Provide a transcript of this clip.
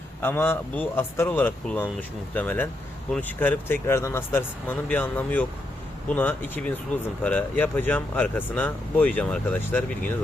Ama bu astar olarak kullanılmış muhtemelen. Bunu çıkarıp tekrardan astar sıkmanın bir anlamı yok. Buna 2000 sulu zımpara yapacağım. Arkasına boyayacağım arkadaşlar. Bilginiz